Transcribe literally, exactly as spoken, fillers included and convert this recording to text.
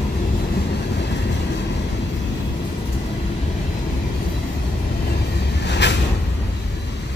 (no speech)